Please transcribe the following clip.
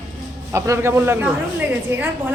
আপনার কেমন লাগলো? দারুণ লেগেছে, আর বলা।